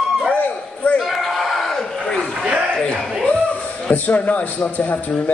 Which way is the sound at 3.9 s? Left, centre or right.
Left.